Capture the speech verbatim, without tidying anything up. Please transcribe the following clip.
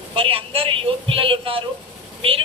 మరి అందరు యూత్ పిల్లలు ఉన్నారు. మీరు.